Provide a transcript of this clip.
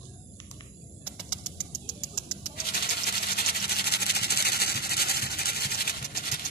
(no speech)